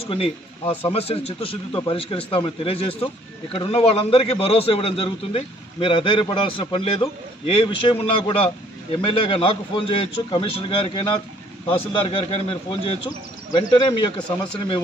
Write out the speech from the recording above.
చేసుకుని ఆ సమస్యను చిత్తశుద్ధితో పరిష్కరిస్తామని తెలియజేస్తూ ఇక్కడ ఉన్న వాళ్ళందరికీ భరోసా ఇవ్వడం జరుగుతుంది. మీరు అధైర్యపడాల్సిన పని లేదు. ఏ విషయం ఉన్నా కూడా ఎమ్మెల్యేగా నాకు ఫోన్ చేయొచ్చు, కమిషనర్ గారికైనా తహసీల్దార్ గారికైనా మీరు ఫోన్ చేయొచ్చు. వెంటనే మీ యొక్క సమస్యని మేము